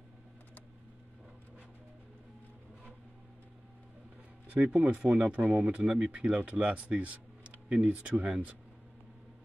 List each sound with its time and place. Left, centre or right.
4.5 s speech: right